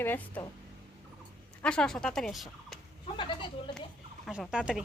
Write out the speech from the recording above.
ব্যস্ত। আসো আসো, তাড়াতাড়ি আসো, আসো তাড়াতাড়ি।